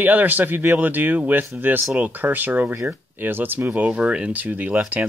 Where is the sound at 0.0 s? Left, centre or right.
Right.